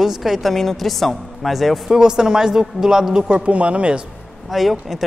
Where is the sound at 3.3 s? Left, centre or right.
Right.